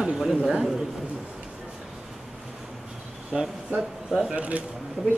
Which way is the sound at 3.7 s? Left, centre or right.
Right.